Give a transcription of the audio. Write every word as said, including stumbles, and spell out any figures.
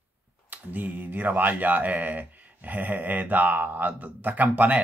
di, di Ravaglia è, è, è da, da campanello.